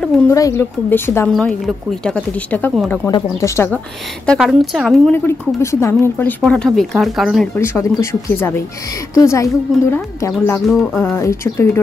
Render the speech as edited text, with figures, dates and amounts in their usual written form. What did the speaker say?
বন্ধুরা, এগুলো খুব বেশি দাম নয়, এগুলো 20 টাকা, 30 টাকা, কোনোটা কোনোটা 50 টাকা। তার কারণ হচ্ছে আমি মনে করি খুব বেশি দামি নেল পালিশ পরাটা বেকার, কারণ নেল পালিশ কদিন পর শুকিয়ে যাবেই। তো যাই হোক বন্ধুরা, কেমন লাগলো এই ছোট্ট ভিডিও?